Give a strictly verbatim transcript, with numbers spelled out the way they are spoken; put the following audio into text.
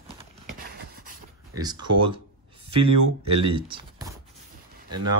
It's called Filio Elite. And now